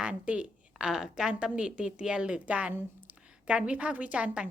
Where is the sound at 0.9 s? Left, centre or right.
Centre.